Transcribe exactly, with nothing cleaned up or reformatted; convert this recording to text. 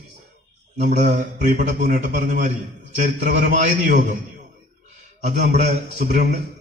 നമ്മുടെ പ്രിയപ്പെട്ട പൂനേട്ടൻ പറഞ്ഞ മാതിരി ചരിത്രപരമായ നിയോഗം അത് നമ്മുടെ സുബ്രഹ്മണ്യ.